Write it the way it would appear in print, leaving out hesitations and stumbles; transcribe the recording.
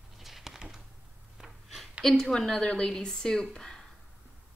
Into another lady's soup.